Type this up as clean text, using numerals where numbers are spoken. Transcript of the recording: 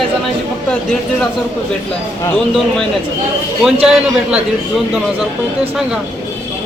जणांनी फक्त 1,500-1,500 रुपये भेटलाय 2-2 महिन्याचा. कोणत्या यानं भेटला 1,500 2-2 हजार रुपये ते सांगा.